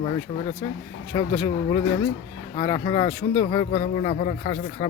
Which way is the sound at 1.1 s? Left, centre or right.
Centre.